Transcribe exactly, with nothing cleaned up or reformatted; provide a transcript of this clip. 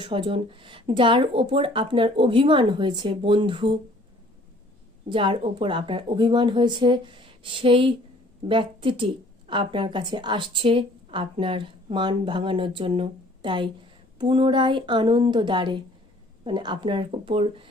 স্বজন, যার ওপর আপনার অভিমান হয়েছে, বন্ধু যার ওপর আপনার অভিমান হয়েছে, সেই ব্যক্তিটি আপনার কাছে আসছে আপনার মান ভাঙানোর জন্য। তাই পুনরায় আনন্দ দ্বারে, মানে আপনার ওপর।